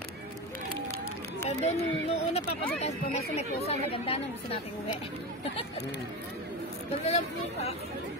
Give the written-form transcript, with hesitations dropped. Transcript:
So doon, nung una papunta tayo sa Promesa, may pusa, maganda na, gusto natin uwi. Ganda ng pusa.